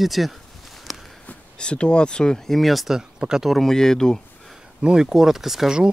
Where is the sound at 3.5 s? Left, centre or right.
Centre.